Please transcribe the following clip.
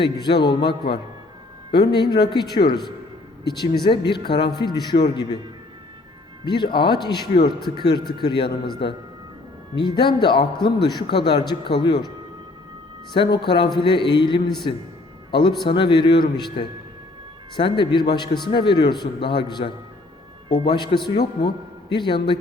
Güzel olmak var. Örneğin rakı içiyoruz. İçimize bir karanfil düşüyor gibi. Bir ağaç işliyor tıkır tıkır yanımızda. Midem de aklım da şu kadarcık kalıyor. Sen o karanfile eğilimlisin. Alıp sana veriyorum işte. Sen de bir başkasına veriyorsun daha güzel. O başkası yok mu? Bir yanındaki